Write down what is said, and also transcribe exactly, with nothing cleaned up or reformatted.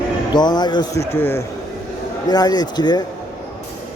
Doğanay Öztürk bir hayli etkili.